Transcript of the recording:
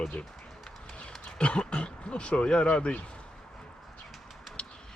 Ну що, я радий.